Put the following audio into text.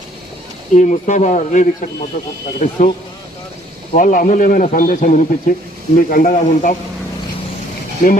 ఈ ముస్తాబా రిలే దీక్షకు మద్దతు ప్రకటిస్తూ వాళ్ళ అమూల్యమైన సందేశం వినిపించి మీకు అండగా ఉంటాం. మేము.